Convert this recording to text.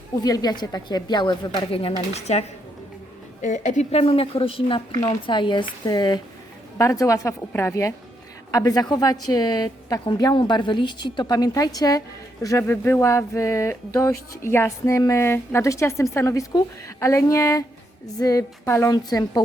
Uwielbiacie takie białe wybarwienia na liściach. Epipremnum jako roślina pnąca jest bardzo łatwa w uprawie. Aby zachować taką białą barwę liści, to pamiętajcie, żeby była na dość jasnym stanowisku, ale nie z palącym.